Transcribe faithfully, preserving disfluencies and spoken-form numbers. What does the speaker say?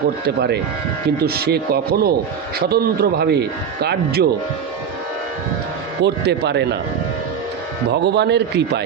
করতে পারে, কিন্তু সে কখনো স্বতন্ত্রভাবে কার্য করতে পারে না। ভগবানের কৃপায়।